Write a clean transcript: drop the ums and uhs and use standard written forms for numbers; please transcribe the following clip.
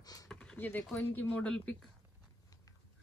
ये देखो इनकी मॉडल पिक।